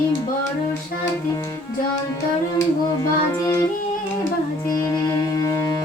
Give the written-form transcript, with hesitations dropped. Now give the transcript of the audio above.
বরসাতে জল তরঙ্গ বাজে রে বাজে রে।